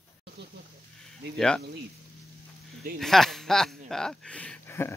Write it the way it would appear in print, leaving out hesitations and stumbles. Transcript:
Look, look, look. Maybe they're gonna leave. If they leave, I'm leaving there.